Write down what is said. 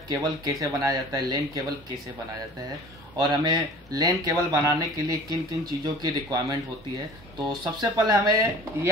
Cable कैसे बनाया जाता है, लेन केबल कैसे बनाया जाता है और हमें लेन केबल बनाने के लिए किन किन चीज़ों की रिक्वायरमेंट होती है। तो सबसे पहले हमें ये